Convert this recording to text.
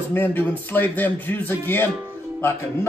Men to enslave them Jews again like a